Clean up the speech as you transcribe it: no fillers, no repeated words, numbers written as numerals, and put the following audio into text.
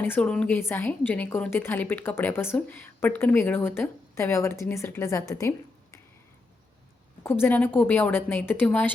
सोडून घ्यायचं आहे, जेणेकरून ते थालीपीठ कपड्यापासून पटकन वेगळं होतं, तव्यावरती निसटलं जातं ते. खूप जणांना कोबी आवडत नाही, तर तेव्हा.